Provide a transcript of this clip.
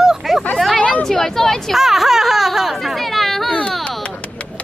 来，咱唱的做伙唱。好好好，谢谢啦吼。